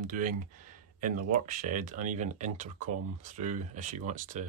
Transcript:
Doing in the workshed, and even intercom through if she wants to